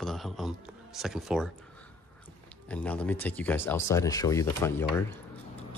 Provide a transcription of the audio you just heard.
Of the second floor. And now let me take you guys outside and show you the front yard.